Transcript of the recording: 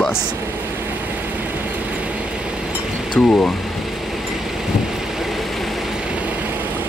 Bus. Tour.